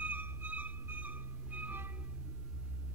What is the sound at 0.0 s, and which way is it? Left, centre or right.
Music, right.